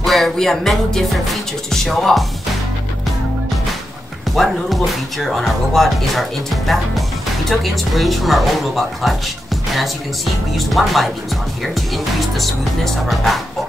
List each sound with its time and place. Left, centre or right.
0.0 s speech: centre
4.4 s speech: centre
10.5 s speech: centre